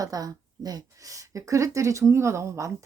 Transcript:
네, 그릇들이 종류가 너무 많다.